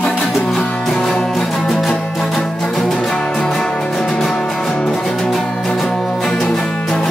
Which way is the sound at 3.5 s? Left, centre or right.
Centre.